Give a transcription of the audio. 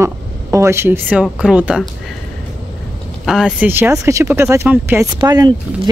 Очень все круто. А сейчас хочу показать вам 5 спален.